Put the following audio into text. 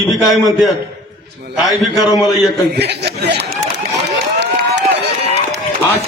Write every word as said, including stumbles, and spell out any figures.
बी काय म्हणतात, काय बी करा, मला एकच दे. आज.